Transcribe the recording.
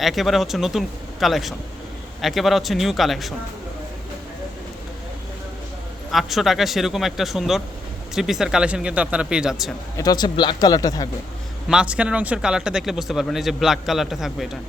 একেবারে হচ্ছে নতুন কালেকশন, একেবারে হচ্ছে নিউ কালেকশন। 800 টাকায় সেরকম একটা সুন্দর থ্রি পিসের কালেকশন কিন্তু আপনারা পেয়ে যাচ্ছেন। এটা হচ্ছে ব্ল্যাক কালারটা থাকবে, মাঝখানের অংশের কালারটা দেখলে বুঝতে পারবেন, এই যে ব্ল্যাক কালারটা থাকবে এটা।